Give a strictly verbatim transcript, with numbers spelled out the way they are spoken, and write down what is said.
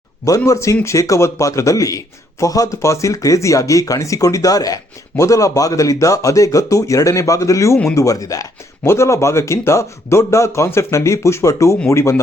ಭನ್ವರ್ ಸಿಂಗ್ ಶೇಖಾವತ್ ಪಾತ್ರದಲ್ಲಿ ಫಹದ್ ಫಾಸಿಲ್ ಕ್ರೇಜಿಯಾಗಿ ಕಾಣಿಸಿಕೊಂಡಿದ್ದಾರೆ. ಮೊದಲ ಭಾಗದಲ್ಲಿದ್ದ ಅದೇ ಗತ್ತು ಎರಡನೇ ಭಾಗದಲ್ಲಿಯೂ ಮುಂದುವರೆದಿದೆ. ಮೊದಲ ಭಾಗಕ್ಕಿಂತ ದೊಡ್ಡ ಕಾನ್ಸೆಪ್ಟ್ನಲ್ಲಿ ಪುಷ್ಪ ಟು ಮೂಡಿಬಂದ.